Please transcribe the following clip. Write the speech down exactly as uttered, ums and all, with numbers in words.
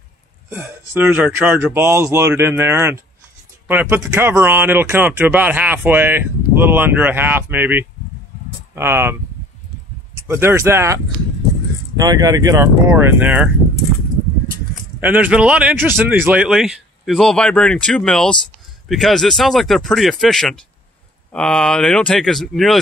So there's our charge of balls loaded in there, and when I put the cover on, it'll come up to about halfway, a little under a half maybe. Um, but there's that. Now I gotta get our ore in there. And there's been a lot of interest in these lately, these little vibrating tube mills, because it sounds like they're pretty efficient. Uh, they don't take as nearly